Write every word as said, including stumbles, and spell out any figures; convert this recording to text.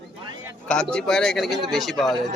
কাগজি পায়রা এখানে কিন্তু বেশি পাওয়া যায়।